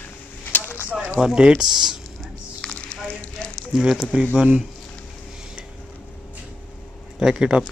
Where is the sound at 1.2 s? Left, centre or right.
Centre.